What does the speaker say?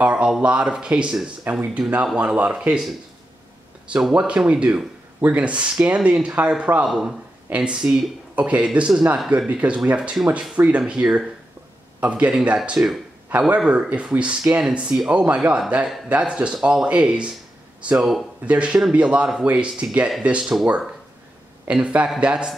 Are a lot of cases, and we do not want a lot of cases. So what can we do? We're going to scan the entire problem and see, okay, this is not good because we have too much freedom here of getting that 2. However, if we scan and see, oh my God, that's just all A's, so there shouldn't be a lot of ways to get this to work. And in fact, that's